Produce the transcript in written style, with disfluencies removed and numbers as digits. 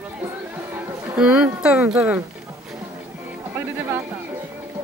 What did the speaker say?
To vím, to vím. A pak jde devátá.